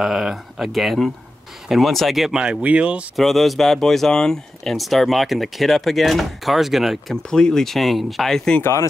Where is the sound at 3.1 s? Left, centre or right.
Centre.